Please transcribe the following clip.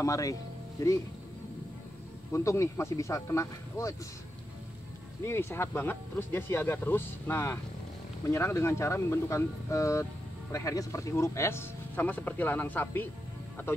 Mare. Jadi untung nih masih bisa kena. Ini sehat banget, terus dia siaga terus. Nah, menyerang dengan cara membentukkan lehernya seperti huruf S, sama seperti lanang sapi atau.